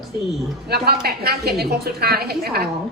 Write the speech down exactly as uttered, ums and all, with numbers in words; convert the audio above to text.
สี่ แล้วก็แปดห้าเขียนในโค้งสุดท้ายเห็นไหมคะ สอง